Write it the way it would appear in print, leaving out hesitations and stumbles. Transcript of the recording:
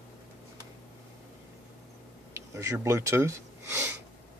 There's your Bluetooth.